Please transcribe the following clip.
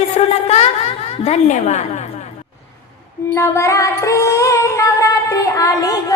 विसरू नका. धन्यवाद. नवरात्री नवरात्री आली.